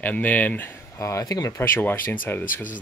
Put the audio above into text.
And then I think I'm going to pressure wash the inside of this because